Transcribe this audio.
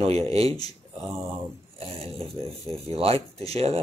Know your age, and if you like to share that.